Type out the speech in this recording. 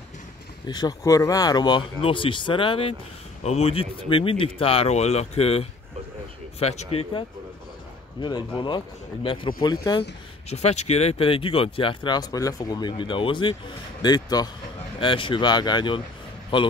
És akkor várom a noszis szerelvényt. Amúgy itt még mindig tárolnak fecskéket. Jön egy vonat, egy Metropolitan, és a fecskére éppen egy gigant járt rá, azt majd le fogom még videózni, de itt a első vágányon.